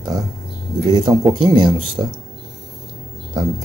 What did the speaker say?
Tá? Deveria estar um pouquinho menos, tá? Tá.